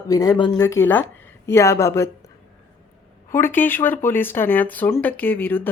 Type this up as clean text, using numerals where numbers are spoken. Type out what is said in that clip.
विनयभंग केला. याबाबत हुडकेश्वर पोलीस ठाण्यात सोनटक्के विरुद्ध.